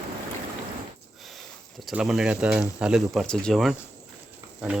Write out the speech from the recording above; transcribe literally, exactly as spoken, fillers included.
तर चला मंडळी, आता झालं दुपारचं जेवण आणि.